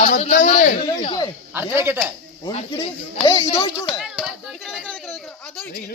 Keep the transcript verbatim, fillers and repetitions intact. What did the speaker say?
അടച്ചു വെക്കട്ടെ. ഒഴിക്കടി. ഏയ്, ഇതൊഴിച്ചൂടെ?